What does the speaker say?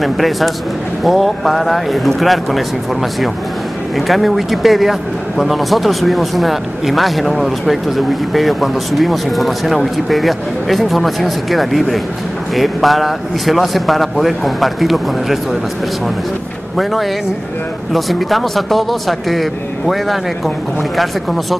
Empresas o para lucrar con esa información. En cambio, en Wikipedia, cuando nosotros subimos una imagen a uno de los proyectos de Wikipedia, cuando subimos información a Wikipedia, esa información se queda libre y se lo hace para poder compartirlo con el resto de las personas. Bueno, los invitamos a todos a que puedan comunicarse con nosotros.